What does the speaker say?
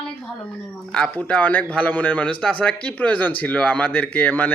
অনেক ভালো মনের মানুষ। আপুটা অনেক ভালো মনের মানুষ। তাছাড়া কি প্রয়োজন ছিল আমাদেরকে মানে?